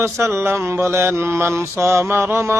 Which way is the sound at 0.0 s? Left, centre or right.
Right.